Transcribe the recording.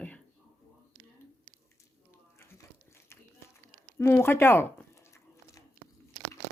หมู่เขาเจ้า